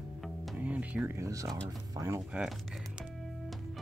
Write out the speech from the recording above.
And here is our final pack.